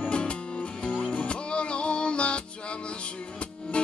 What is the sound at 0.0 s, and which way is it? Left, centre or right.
Music, left.